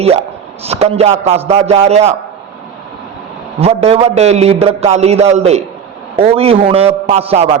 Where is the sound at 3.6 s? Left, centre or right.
Right.